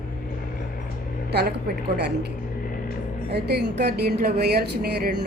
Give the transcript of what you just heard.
తలకు పెట్టుకోవడానికి. అయితే ఇంకా దీంట్లో వేయాల్సిన రెండు.